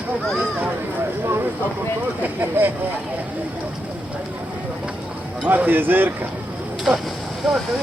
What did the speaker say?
Mati Jezerka.